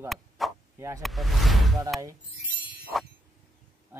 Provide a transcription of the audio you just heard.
हे अशा पद्धतीचे जुगाड आहे.